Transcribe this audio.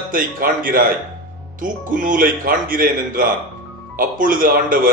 காண்கிறாய்? தூக்கு நூலை காண்கிறேன் என்றான். அப்பொழுது ஆண்டவர்.